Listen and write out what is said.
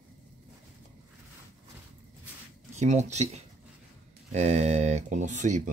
気持ち、この水分。